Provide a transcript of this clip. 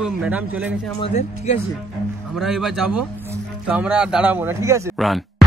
Madam চলে গেছে আমাদের, ঠিক আছে, আমরা এবার যাবো, তো আমরা আর দাঁড়াবো না, ঠিক আছে। Run.